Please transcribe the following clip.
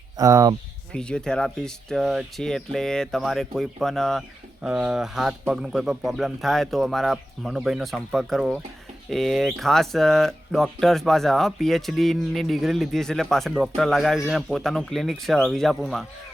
Physiotherapist છે, એટલે તમારે કોઈ પણ હાથ પગનું કોઈ પણ પ્રોબ્લેમ થાય તો અમારા મનુભાઈનો સંપર્ક કરવો. એ ખાસ ડૉક્ટર્સ પાસે, હા, પીએચડીની ડિગ્રી લીધી છે, એટલે પાસે ડૉક્ટર લગાવી છે અને પોતાનું ક્લિનિક છે વિજાપુરમાં.